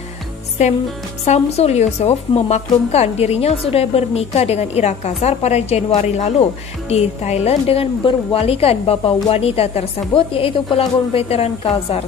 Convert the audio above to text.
Syamsul Yusof memaklumkan dirinya sudah bernikah dengan Ira Kazar pada Januari lalu di Thailand dengan berwalikan bapa wanita tersebut iaitu pelakon veteran Kazar.